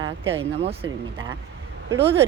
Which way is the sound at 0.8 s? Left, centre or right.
Centre.